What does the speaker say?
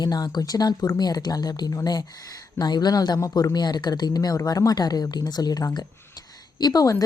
நான் கொஞ்ச நாள் பொறுமையாக இருக்கலாம்ல அப்படின்னோடனே, நான் இவ்வளோ நாள் தாம்மா பொறுமையாக இருக்கிறது, இனிமேல் அவர் வரமாட்டார் அப்படின்னு சொல்லிடுறாங்க. இப்போ வந்து.